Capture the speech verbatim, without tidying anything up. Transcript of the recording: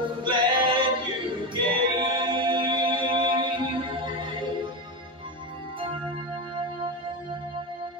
Glad you came.